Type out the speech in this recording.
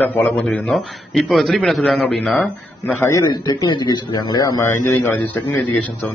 Follow பண்ணி இருந்தோம். இப்போ திருப்பி என்ன சொல்றாங்க அப்படின்னா, இந்த higher technical education இருக்காங்க இல்லையா, நம்ம engineering college technical educations.